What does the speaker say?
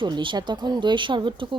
40। আর তখন দইয়ের শরবতটুকু।